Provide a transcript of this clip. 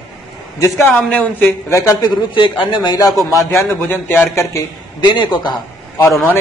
जिसका हमने उनसे वैकल्पिक रूप से एक अन्य महिला को माध्यान्ह भोजन तैयार करके देने को कहा और उन्होंने।